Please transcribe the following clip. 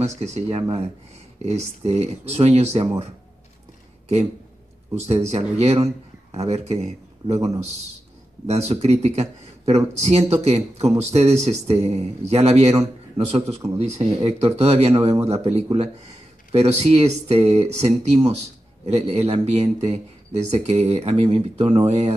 Que se llama Sueños de Amor, que ustedes ya lo oyeron, a ver que luego nos dan su crítica, pero siento que como ustedes ya la vieron, nosotros, como dice Héctor, todavía no vemos la película, pero sí sentimos el ambiente desde que a mí me invitó Noé.